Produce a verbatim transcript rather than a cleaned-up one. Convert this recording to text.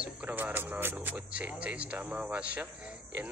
శుక్రవారం నాడు వచ్చే జ్యేష్ఠ అమావాస్య.